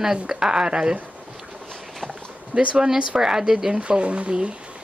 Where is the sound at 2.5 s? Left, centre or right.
Right.